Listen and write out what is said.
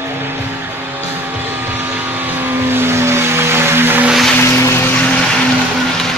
(no speech)